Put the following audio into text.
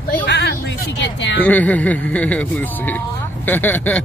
Lucy, get down. Lucy.